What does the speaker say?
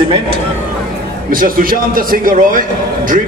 Cement, Mr. Sushant Singh Roy, Dream.